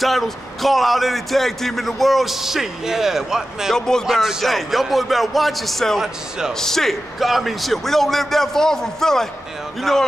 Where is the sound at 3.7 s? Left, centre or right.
Centre.